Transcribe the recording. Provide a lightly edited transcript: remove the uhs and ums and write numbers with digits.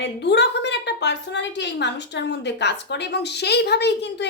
দু রকমের একটা পার্সোনালিটি এই মানুষটার মধ্যে কাজ করে এবং সেইভাবেই কিন্তু।